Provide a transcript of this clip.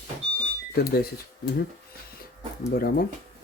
Т10. Угу. Беремо.